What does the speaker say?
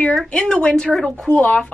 In the winter, it'll cool off.